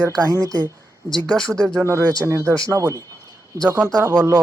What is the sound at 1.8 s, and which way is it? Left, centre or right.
A woman's voice, right.